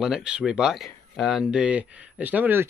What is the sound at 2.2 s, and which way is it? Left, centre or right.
Speech, right.